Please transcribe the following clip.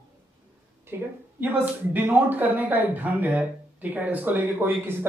ठीक है, ये बस डिनोट करने का एक ढंग है, ठीक है, इसको लेके कोई किसी तरह।